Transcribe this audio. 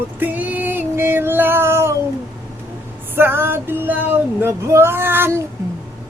Puting ilaw sa dilaw na buwan.